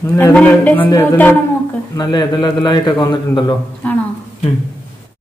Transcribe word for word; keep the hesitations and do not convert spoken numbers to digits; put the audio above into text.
നല്ല എതല നല്ല എതല നോക്ക്. നല്ല എതലെതലായിട്ടൊക്കെ വന്നിട്ടുണ്ടല്ലോ. ആണോ? ഉം.